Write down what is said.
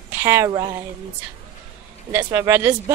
Parents. That's my brother's.